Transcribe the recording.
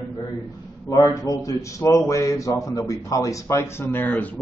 Very large voltage, slow waves. Often there'll be polyspikes in there as